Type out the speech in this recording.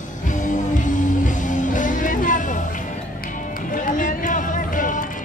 Bernardo. Dígale adiós fuerte.